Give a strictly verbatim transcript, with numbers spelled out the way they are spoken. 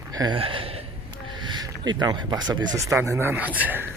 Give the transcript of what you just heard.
E, I tam chyba sobie zostanę na noc.